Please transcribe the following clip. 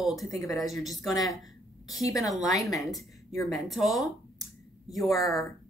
To think of it as you're just going to keep in alignment your mental, your